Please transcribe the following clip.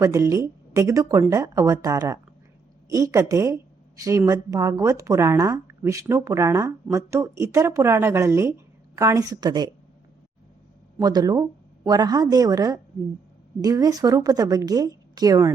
ರೂಪದಲ್ಲಿ ತೆಗೆದುಕೊಂಡ ಅವತಾರ. ಈ ಕತೆ ಶ್ರೀಮದ್ ಭಾಗವತ್ ಪುರಾಣ, ವಿಷ್ಣು ಪುರಾಣ ಮತ್ತು ಇತರ ಪುರಾಣಗಳಲ್ಲಿ ಕಾಣಿಸುತ್ತದೆ. ಮೊದಲು ವರಾಹದೇವರ ದಿವ್ಯ ಸ್ವರೂಪದ ಬಗ್ಗೆ ಕೇಳೋಣ.